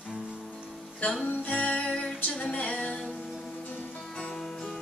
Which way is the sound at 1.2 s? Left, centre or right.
Left.